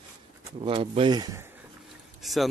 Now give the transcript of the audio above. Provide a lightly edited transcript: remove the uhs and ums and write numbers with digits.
Labai.